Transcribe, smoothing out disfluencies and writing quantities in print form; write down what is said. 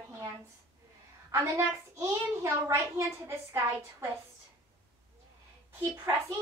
Hands. On the next inhale, right hand to the sky, twist. Keep pressing.